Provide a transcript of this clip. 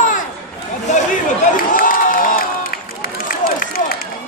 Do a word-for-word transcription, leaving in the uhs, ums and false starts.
Дави, дави! Еще, еще!